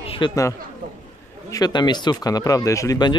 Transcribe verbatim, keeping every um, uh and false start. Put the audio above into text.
Świetna, świetna miejscówka, naprawdę. Jeżeli będzie.